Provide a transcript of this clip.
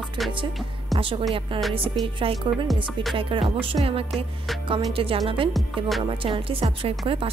হয়েছে। আশা করি আপনারা রেসিপিটি ট্রাই করবেন। রেসিপি ট্রাই করে অবশ্যই আমাকে কমেন্টে জানাবেন এবং আমার চ্যানেলটি সাবস্ক্রাইব করে পাশে।